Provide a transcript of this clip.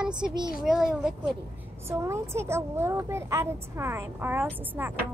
Want it to be really liquidy, so only take a little bit at a time or else it's not going to